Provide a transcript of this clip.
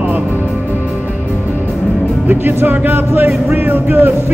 The guitar guy played real good.